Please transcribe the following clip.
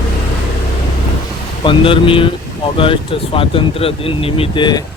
15મી August સ્વાતંત્ર્ય દિન નિમિત્તે.